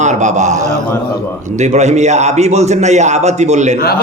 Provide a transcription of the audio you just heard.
বাবা। কিন্তু ইব্রাহিম ইয়া আবি বলছেন না ইয়া আবাতি বললেন?